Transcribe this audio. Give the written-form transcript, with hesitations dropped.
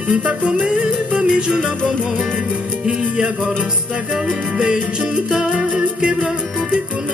Tá comer mijo na bomão e agora está galo beijo, tá quebra o bico.